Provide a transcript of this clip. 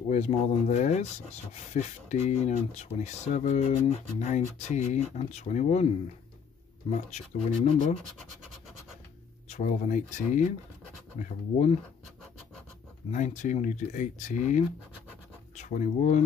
Weighs more than theirs. So 15 and 27, 19 and 21. Match the winning number. 12 and 18. We have 1, 19, we need 18, 21.